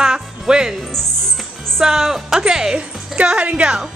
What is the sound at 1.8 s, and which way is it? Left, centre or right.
Speech, centre.